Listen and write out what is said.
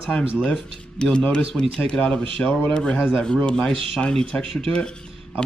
Times Lift, you'll notice when you take it out of a shell or whatever, it has that real nice shiny texture to it. I've